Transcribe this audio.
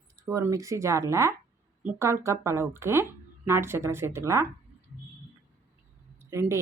ஒரு மிக்சி ஜாரில் 3/4 கப் அளவுக்கு நாட்டு சர்க்கரை சேர்த்துக்கலாம். 2.